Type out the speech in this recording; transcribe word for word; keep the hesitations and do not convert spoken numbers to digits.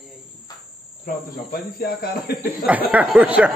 Pronto, João, pode enfiar a cara aí.